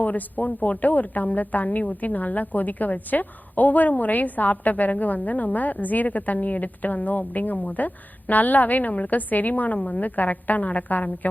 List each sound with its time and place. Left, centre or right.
0.0 s a woman's voice: left
9.7 s a woman's voice: left
10.0 s a woman's voice: left